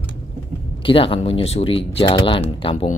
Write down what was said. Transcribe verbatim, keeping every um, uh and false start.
Kita akan menyusuri jalan Kampung.